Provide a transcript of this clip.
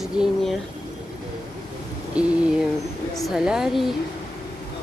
И солярий.